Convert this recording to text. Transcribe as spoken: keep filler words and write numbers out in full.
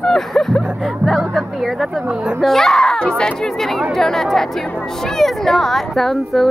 That look of fear, that's a meme. Yeah! She said she was getting a donut tattoo. She is not. Sounds so